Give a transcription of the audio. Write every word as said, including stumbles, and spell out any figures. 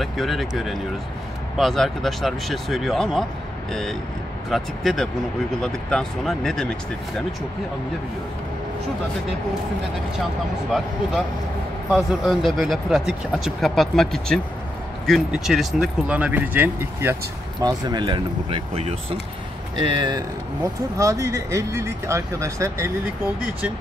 Görerek öğreniyoruz. Bazı arkadaşlar bir şey söylüyor ama e, pratikte de bunu uyguladıktan sonra ne demek istediklerini çok iyi anlayabiliyoruz. Şurada da depo üstünde de bir çantamız var. Bu da hazır önde böyle pratik açıp kapatmak için gün içerisinde kullanabileceğin ihtiyaç malzemelerini buraya koyuyorsun. E, motor haliyle ellilik arkadaşlar. ellilik olduğu için.